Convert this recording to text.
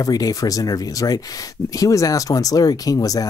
Every day for his interviews, right? He was asked once, Larry King was asked,